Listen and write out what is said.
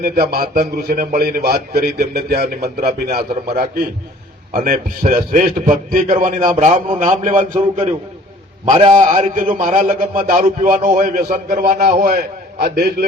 ત્યાં માતંગ ઋષિને મળીને વાત કરી, તેમને ત્યાં મંત્ર આપીને આશ્રમમાં રાખી અને શ્રેષ્ઠ ભક્તિ કરવાની નામ રામનું નામ લેવાનું શરૂ કર્યું. મારે આ રીતે જો મારા લગ્નમાં દારૂ પીવાનો હોય, વ્યસન કરવાના હોય, આ દેશ.